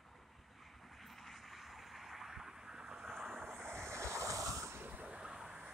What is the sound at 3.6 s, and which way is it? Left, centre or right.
Waves, right.